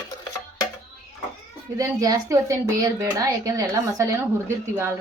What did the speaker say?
ಇದೇನು ಜಾಸ್ತಿ ಹೊತ್ತೇನು ಬೇಯೋದು ಬೇಡ, ಯಾಕೆಂದರೆ ಎಲ್ಲ ಮಸಾಲೆನೂ ಹುರಿದಿರ್ತೀವಿ.